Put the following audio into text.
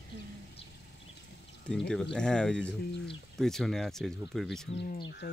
তিনটে বাচ্চা। হ্যাঁ, ওই যে পেছনে আছে, ঝোপের পিছনে।